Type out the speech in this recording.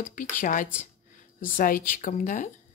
Печать с зайчиком, да?